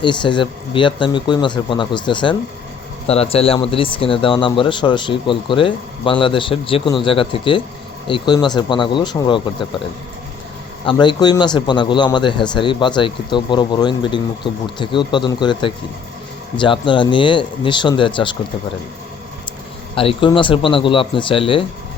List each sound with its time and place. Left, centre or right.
0.0 s speech: centre
10.8 s speech: centre
20.0 s speech: left